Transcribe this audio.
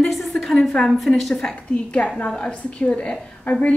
This is the kind of finished effect that you get now that I've secured it. I really